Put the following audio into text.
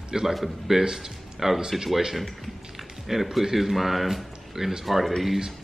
It's like the best out of the situation. And it put his mind and his heart at ease.